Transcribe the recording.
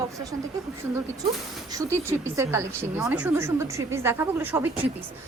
Obsession থেকে খুব সুন্দর কিছু সুতি থ্রি পিসের কালেকশন নিয়ে অনেক সুন্দর সুন্দর থ্রি পিস দেখাবো। এগুলো সবই থ্রি পিস।